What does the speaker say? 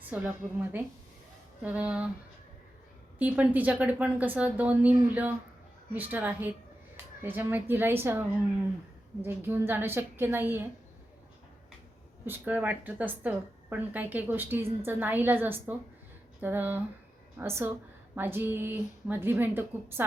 सोलापूरमध्ये. तर ती पण तिच्याकडे पण कसं दोन्ही मुलं, मिस्टर आहेत, त्याच्यामुळे तिलाही म्हणजे घेऊन जाणं शक्य नाही आहे. पुष्कळ वाटत असतं, पण काही काही गोष्टींचा नाईलाज असतो. तर असं माझी मधली बहीण तर खूप.